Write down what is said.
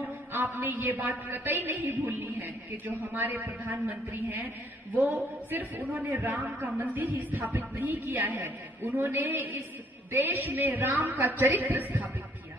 आपने ये बात कतई नहीं भूलनी है कि जो हमारे प्रधानमंत्री हैं वो सिर्फ उन्होंने राम का मंदिर ही स्थापित नहीं किया है, उन्होंने इस देश में राम का चरित्र स्थापित किया।